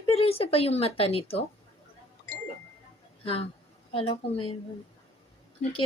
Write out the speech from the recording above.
Diferensya ba yung mata nito? Ah, kala ko meron. Ang cute.